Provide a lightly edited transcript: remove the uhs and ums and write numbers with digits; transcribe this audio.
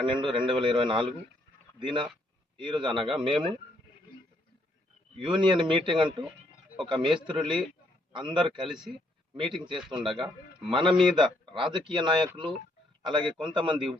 12/2024 దిన ఈరోజు అనగా మేము యూనియన్ మీటింగ్ అంటూ ఒక మేస్త్రులు అందరు కలిసి మీటింగ్ చేస్తుండగా మన మీద రాజకీయ నాయకులు అలాగే కొంతమంది.